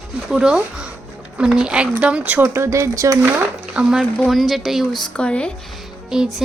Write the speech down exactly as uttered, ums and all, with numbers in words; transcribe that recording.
পুরো মানে একদম ছোটদের জন্য, আমার বোন যেটা ইউজ করে। এই যে।